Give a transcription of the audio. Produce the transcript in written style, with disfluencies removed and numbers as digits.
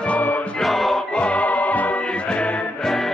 Col mio cuor difenderò.